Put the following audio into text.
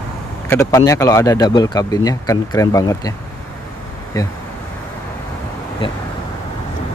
Kedepannya kalau ada double kabinnya kan keren banget ya. Ya. Ya.